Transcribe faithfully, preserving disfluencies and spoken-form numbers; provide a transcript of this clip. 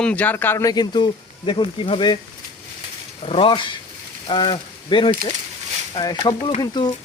যার কারণে কিন্তু দেখুন কিভাবে রস আহ, বের হয়েছে। আহ, সবগুলো কিন্তু।